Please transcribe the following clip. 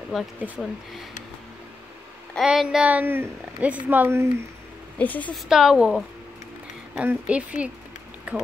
Like this one. And then this is a Star Wars. And if you